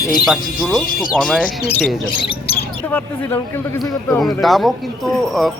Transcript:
এই পাখিগুলো খুব অনায়াসেই পেয়ে যাবেন। পারতেছি না, কিন্তু কিছু করতে এবং দামও কিন্তু।